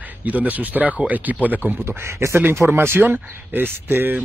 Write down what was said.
Y donde sustrajo equipo de cómputo. Esta es la información.